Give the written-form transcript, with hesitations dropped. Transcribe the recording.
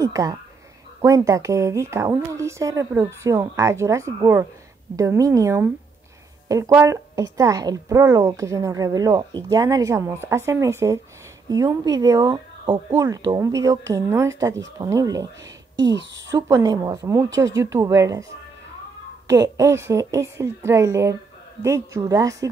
Única cuenta que dedica una lista de reproducción a Jurassic World Dominion, el cual está el prólogo que se nos reveló y ya analizamos hace meses, y un video oculto, un video que no está disponible. Y suponemos muchos youtubers que ese es el tráiler de Jurassic.